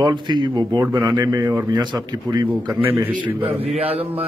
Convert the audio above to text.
थी वो बोर्ड बनाने में और मियाँ साहब की पूरी वो करने में हिस्ट्री वगैरह? वज़ीर आज़म।